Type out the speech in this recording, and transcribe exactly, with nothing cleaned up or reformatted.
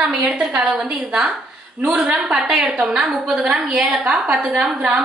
நம்ம எடுத்திருக்க அளவு வந்து இதுதான். நூறு கிராம் பட்டை எடுத்தோம்னா முப்பது கிராம் ஏலக்காய், பத்து கிராம் கிராம்பு.